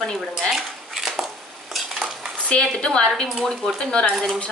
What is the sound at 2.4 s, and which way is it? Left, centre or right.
A woman's voice, left.